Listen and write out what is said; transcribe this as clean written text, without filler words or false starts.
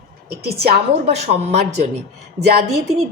একটি চামর বা সম্মার্জনী, যা দিয়ে তিনি।